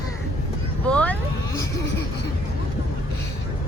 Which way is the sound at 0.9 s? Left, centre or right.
Centre.